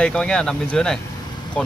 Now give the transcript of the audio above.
Đây các bác nhá, nằm bên dưới này. Còn.